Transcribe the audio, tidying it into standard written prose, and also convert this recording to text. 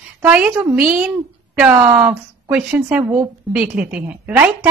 तो आइए जो मेन क्वेश्चंस हैं वो देख लेते हैं। राइट।